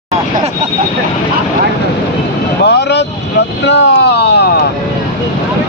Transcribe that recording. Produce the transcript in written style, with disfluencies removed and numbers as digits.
Bharat Ratna.